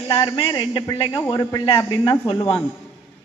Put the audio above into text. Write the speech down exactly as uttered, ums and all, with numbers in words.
எல்லாருமே ரெண்டு பிள்ளைங்க ஒரு பிள்ளை அப்படின்னு தான் சொல்லுவாங்க.